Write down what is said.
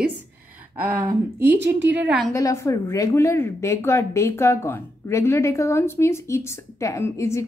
Each interior angle of a regular decagon. Regular decagons means each is